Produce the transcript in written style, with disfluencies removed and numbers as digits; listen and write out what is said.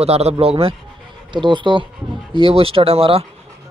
बता रहा था ब्लॉग में। तो दोस्तों ये वो स्टड है हमारा।